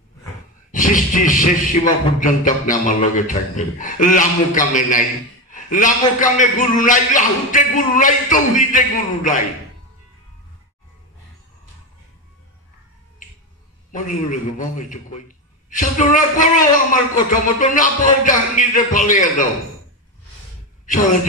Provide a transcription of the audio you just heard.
সৃষ্টির শেষ সীমা পর্যন্ত আপনি আমার লগে থাকবেন। লামু কামে নাই, লামু কামে গুরু নাই, লাহুতে গুরু নাই, তৌহিদে গুরু নাই। মনে মনে বাবা এটা কই, সাধনা করো আমার কথা মতো, না পাও জাহাঙ্গীরে পালিয়ে দাও। সারা।